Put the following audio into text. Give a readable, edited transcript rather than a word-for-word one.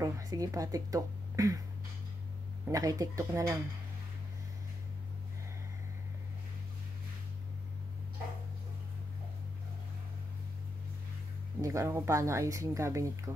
Sige pa, TikTok. Naki-TikTok na lang. Hindi ko alam kung paano ayusin yung cabinet ko.